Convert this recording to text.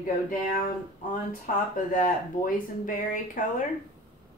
Go down on top of that boysenberry color.